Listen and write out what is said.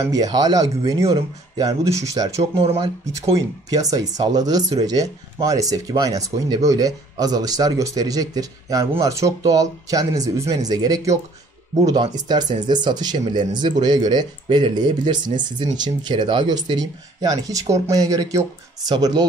BNB'ye hala güveniyorum. Yani bu düşüşler çok normal. Bitcoin piyasayı salladığı sürece maalesef ki Binance Coin de böyle azalışlar gösterecektir. Yani bunlar çok doğal. Kendinizi üzmenize gerek yok. Buradan isterseniz de satış emirlerinizi buraya göre belirleyebilirsiniz. Sizin için bir kere daha göstereyim. Yani hiç korkmaya gerek yok. Sabırlı.